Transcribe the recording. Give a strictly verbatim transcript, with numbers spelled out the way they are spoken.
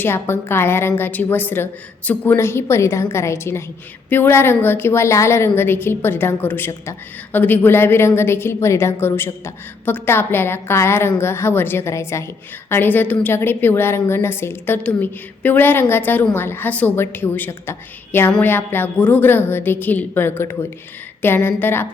आपण काळ्या रंगाची वस्त्र चुकूनही परिधान करायची नाही. पिवळा रंग किंवा लाल रंग देखील परिधान करू शकता. अगदी गुलाबी रंग देखील परिधान करू शकता. फक्त आपल्याला काळा रंग हा वर्ज्य करायचा आहे. आणि जर तुमच्याकडे पिवळा रंग नसेल तर तुम्ही पिवळ्या रंगाचा रुमाल हा सोबत ठेवू शकता. यामुळे आपला गुरुग्रह देखील बळकट होईल. त्यानंतर आप.